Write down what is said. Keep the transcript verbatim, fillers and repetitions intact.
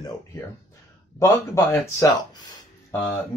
Note here. Bug by itself uh,